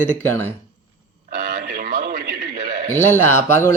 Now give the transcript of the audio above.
ഇരിക്കാണ്. ആ, ഉമ്മാക്ക് വിളിച്ചിട്ടില്ലല്ലേ? ഇല്ലല്ല, ആപ്പാക്ക്.